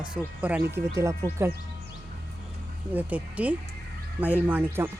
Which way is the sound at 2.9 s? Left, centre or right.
Centre.